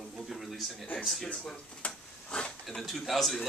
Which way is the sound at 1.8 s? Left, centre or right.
Left.